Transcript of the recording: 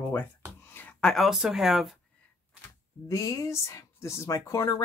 With. I also have these. This is my corner.